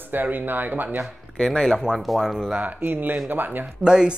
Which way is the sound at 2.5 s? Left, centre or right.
Right.